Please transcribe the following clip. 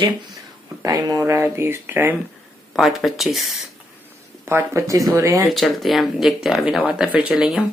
और टाइम हो रहा है अभी इस टाइम 5:25 हो रहे हैं। फिर चलते हैं, देखते हैं अभिनव आता है, फिर चलेंगे हम।